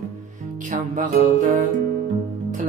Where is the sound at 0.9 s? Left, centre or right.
Right.